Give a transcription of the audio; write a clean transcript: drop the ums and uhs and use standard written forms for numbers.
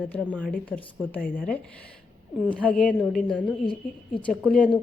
ಹತ್ರ ಮಾಡಿ ತರಿಸ್ಕೋತಾ ಇದ್ದಾರೆ. ಹಾಗೆ ನೋಡಿ, ನಾನು ಈ ಚಕ್ಕುಲಿಯನ್ನು.